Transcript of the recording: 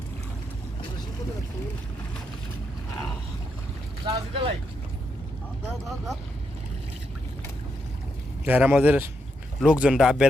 আর আমাদের লোকজন ডাব।